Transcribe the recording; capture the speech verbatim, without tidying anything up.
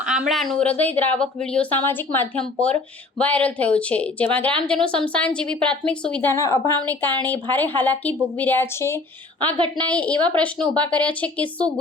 આમળાનો હૃદયદ્રાવક video સામાજિક માધ્યમ પર વાયરલ થયો છે, જેમાં ગ્રામજનો સ્મશાન જેવી પ્રાથમિક સુવિધાના અભાવને કારણે ભારે હાલાકી ભોગવી રહ્યા છે. આ ઘટનાએ એવા પ્રશ્નો ઊભા કર્યા છે કે શું